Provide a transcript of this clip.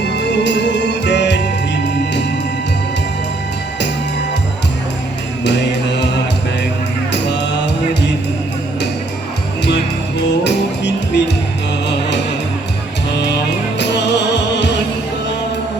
แดนถิ่น ไม่อาจแบ่งฟ้าดิน มันโทพินบินผ่าน ผ่านกล้า